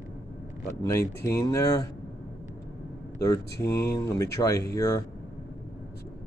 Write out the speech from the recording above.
Got 19 there. 13. Let me try here.